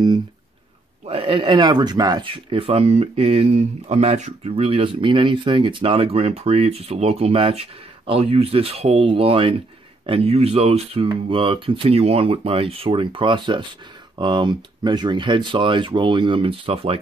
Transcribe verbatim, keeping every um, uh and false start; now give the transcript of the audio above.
An, an average match. If I'm in a match that really doesn't mean anything, it's not a Grand Prix, it's just a local match, I'll use this whole line and use those to uh, continue on with my sorting process, um, measuring head size, rolling them, and stuff like